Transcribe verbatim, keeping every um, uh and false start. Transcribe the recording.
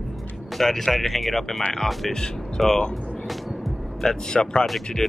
So I decided to hang it up in my office. So that's a project to do.